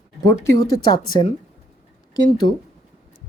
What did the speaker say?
ভর্তি হতে চাচ্ছেন কিন্তু।